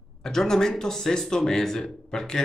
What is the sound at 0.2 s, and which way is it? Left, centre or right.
Speech, centre.